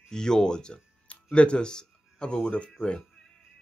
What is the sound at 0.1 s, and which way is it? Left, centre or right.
Speech, centre.